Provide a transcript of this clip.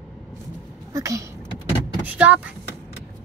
Okay. Stop.